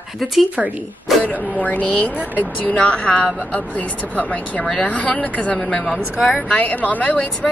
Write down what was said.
The tea party. Good morning. I do not have a place to put my camera down because I'm in my mom's car. I am on my way to my